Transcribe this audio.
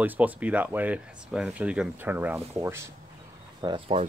Supposed to be that way. It's eventually going to turn around, of course. But as far as